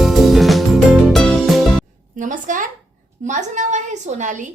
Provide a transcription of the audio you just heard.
नमस्कार, माझं नाव आहे सोनाली.